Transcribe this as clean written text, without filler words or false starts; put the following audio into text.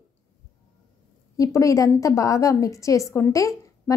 ఇప్పుడు ఇదంతా బాగా మిక్స్ చేసుకుంటే.